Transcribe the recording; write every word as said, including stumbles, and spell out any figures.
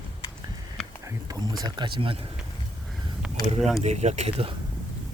여기 범무사까지만 오르락 내리락 해도.